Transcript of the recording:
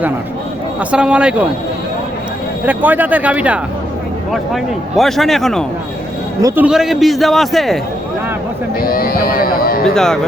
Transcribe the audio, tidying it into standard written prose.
জানার। আসসালামু আলাইকুম। এটা কয় দাঁতের গাভীটা? বয়স হয়নি। বয়স হয়নি এখনো। নতুন করে কি বীজ দেওয়া আছে? না, বীজ দেওয়া লাগবে।